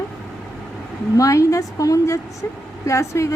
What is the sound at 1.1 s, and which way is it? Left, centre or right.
A woman's voice, left.